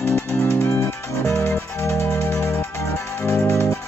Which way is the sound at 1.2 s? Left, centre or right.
Left.